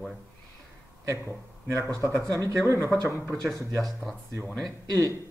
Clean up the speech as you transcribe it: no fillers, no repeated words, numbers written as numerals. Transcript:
Ecco, nella constatazione amichevole noi facciamo un processo di astrazione e